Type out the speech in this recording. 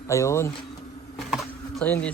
Ayun. So ayun guys.